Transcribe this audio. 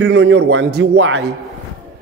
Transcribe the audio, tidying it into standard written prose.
Rinonyorwa ndiwai.